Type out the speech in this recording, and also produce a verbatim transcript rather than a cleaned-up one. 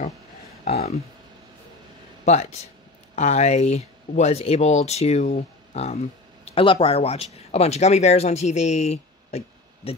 Um, but I was able to, um, I let Briar watch a bunch of gummy bears on T V, like the